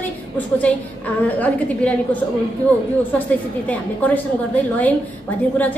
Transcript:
उसको चाहिँ अलिकति बिरामीको यो स्वास्थ्य स्थिति चाहिँ हामीले करेक्सन गर्दै लयौँ भन्ने कुरा।